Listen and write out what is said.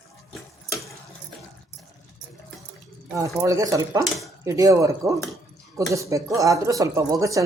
ಹೋಳಿಗೆ ಸ್ವಲ್ಪ ಹಿಡಿಯೋವರೆಗೂ ಕುದಿಸ್ಬೇಕು. ಆದರೂ ಸ್ವಲ್ಪ ಒಗಸು.